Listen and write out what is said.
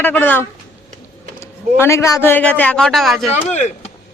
করে দাও, অনেক রাত হয়ে গেছে, 11টা বাজে।